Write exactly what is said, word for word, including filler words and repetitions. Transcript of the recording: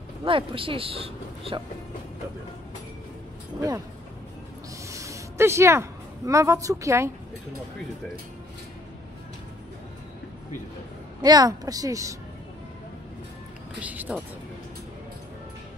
Nee, precies. Zo. Dat is. Ja. Dus ja, maar wat zoek jij? Ik zoek maar thee. Thee. Ja, precies. Precies dat.